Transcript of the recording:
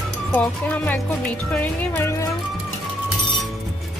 Fork से हम egg को बीट करेंगे वेरी वेल।